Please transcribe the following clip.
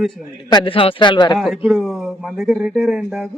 10 సంవత్సరాల వరకు. ఇప్పుడు మన దగ్గర రిటైర్ అయిన డాగ్.